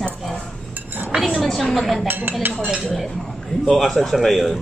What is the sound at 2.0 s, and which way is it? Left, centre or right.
Speech, right.